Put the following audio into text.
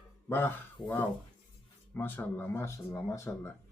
বাহ, ওয়াও, মাশাল্লাহ মাশাল্লাহ মাশাল্লাহ।